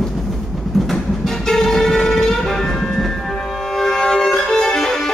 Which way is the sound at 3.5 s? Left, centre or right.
Centre.